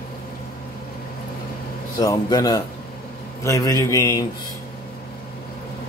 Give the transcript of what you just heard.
So I'm gonna play video games.